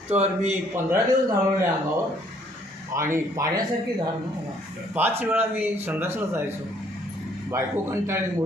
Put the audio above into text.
तर मी 15 दिवस घालवले अंगावर आणि पाण्यासारखी धार मला. 5 वेळा मी संडासला जायचो. बायको कंटाळली.